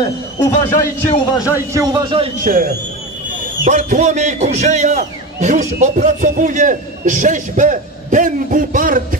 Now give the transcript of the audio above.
Uważajcie, uważajcie, uważajcie! Bartłomiej Kurzeja już opracowuje rzeźbę dębu Bartka.